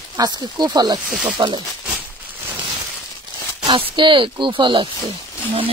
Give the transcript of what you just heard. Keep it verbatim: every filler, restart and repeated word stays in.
আজকে কুফা লাগছে কপালে, আজকে কুফা লাগছে মানে।